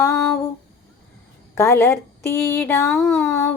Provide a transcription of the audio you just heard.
കലർത്തിടാവൂ.